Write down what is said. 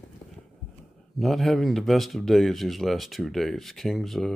Not having the best of days these last 2 days. King's